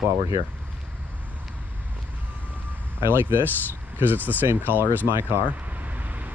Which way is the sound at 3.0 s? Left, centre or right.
Right.